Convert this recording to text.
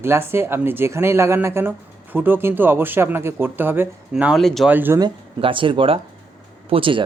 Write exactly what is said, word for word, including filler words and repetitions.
গ্লাসে আপনি যেখানেই লাগান না কেন ফুটো কিন্তু অবশ্যই আপনাকে করতে হবে, না হলে জল জমে গাছের গোড়া পচে যাবে।